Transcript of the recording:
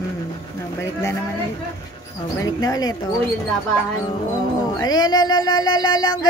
No, balik na naman ulit. Oh, balik na ulit. Oh. Oh, yung labahan mo. Oh. Ali, ali, ali, ali, ali, ali, ali, ang